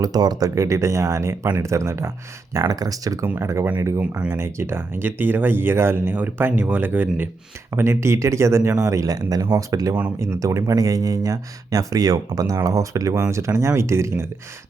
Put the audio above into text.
തോർത്തൊക്കെ കെട്ടിയിട്ട് ഞാൻ പണിയെടുത്തായിരുന്നു കേട്ടോ. ഞാൻ ഇടയ്ക്ക് റെസ്റ്റ് എടുക്കും, ഇടയ്ക്ക് പണിയെടുക്കും, അങ്ങനെയൊക്കെ. എനിക്ക് തീരെ വയ്യ, കാലിന് ഒരു പനി പോലെയൊക്കെ വരുന്നുണ്ട്. അപ്പം ഇനി TT അടിക്കാതെ തന്നെയാണോ അറിയില്ല. എന്തായാലും ഹോസ്പിറ്റലിൽ പോകണം. ഇന്നത്തെ കൂടിയും പണി കഴിഞ്ഞ് കഴിഞ്ഞാൽ ഞാൻ ഫ്രീ ആവും. അപ്പം നാളെ ഹോസ്പിറ്റലിൽ പോകാമെന്ന് വെച്ചിട്ടാണ് ഞാൻ വെയിറ്റ് ചെയ്തിരിക്കുന്നത്.